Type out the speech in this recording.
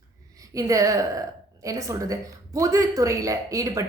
இந்த என்ன சொல்கிறது, பொது துறையில் ஈடுபட்டு.